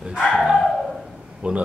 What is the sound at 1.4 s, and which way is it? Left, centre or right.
Speech, right.